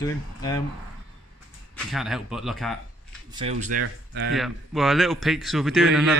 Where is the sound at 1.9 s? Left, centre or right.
Centre.